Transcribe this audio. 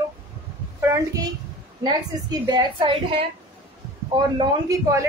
Front की। Next इसकी back side है और लॉन की क्वालिटी।